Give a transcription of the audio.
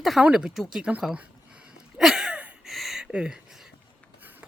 แต่เฮาเนี่ยไปจุกจิกนำเขา เออ